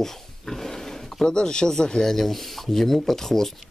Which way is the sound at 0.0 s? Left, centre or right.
Centre.